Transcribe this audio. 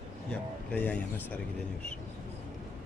Yapıda yan yana sergileniyor.